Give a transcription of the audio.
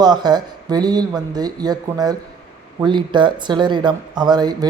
வெளியில் வந்து இயக்குனர் உள்ளிட்ட சிலரிடம் அவரை.